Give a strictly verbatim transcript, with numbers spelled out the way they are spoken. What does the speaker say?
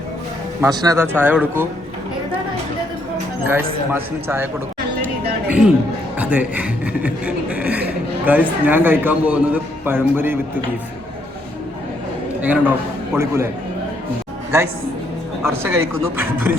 മാഷിനേതാ ചായ കൊടുക്കൂ. ഗൈസ്, മാഷിന് ചായ കൊടുക്കൂ. അതെ ഗൈസ്, ഞാൻ കഴിക്കാൻ പോകുന്നത് പഴംപൊരി വിത്ത് ബീഫ്. എങ്ങനെ ഉണ്ടാവും? പൊളിക്കൂലേ? ഗൈസ്, ഹർഷ കഴിക്കുന്നു പഴംപൊരി.